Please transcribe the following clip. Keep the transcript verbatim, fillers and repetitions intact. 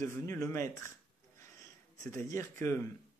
Devenu le maître. C'est-à-dire que